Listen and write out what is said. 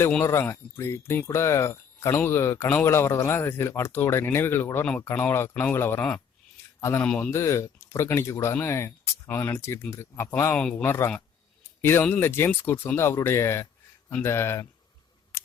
உணர்றாங்க. இப்படியும் கூட கனவுகளாக வர்றதெல்லாம் சில அடுத்தவோட நினைவுகள் கூட நமக்கு கனவுகளாக வரும். அதை நம்ம வந்து புறக்கணிக்கக்கூடாதுன்னு அவங்க நினச்சிக்கிட்டு இருந்துருக்கு. அப்போ தான் அவங்க உணர்றாங்க. இதை வந்து இந்த ஜேம்ஸ் கூட்ஸ் வந்து அவருடைய அந்த